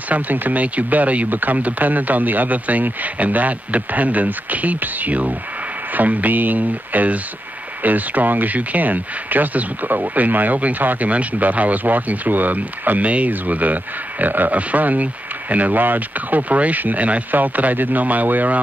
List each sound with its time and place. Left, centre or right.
0.1 s speech: right